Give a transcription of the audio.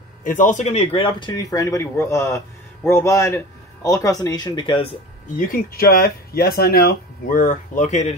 It's also going to be a great opportunity for anybody worldwide, all across the nation, because you can drive. Yes, I know, we're located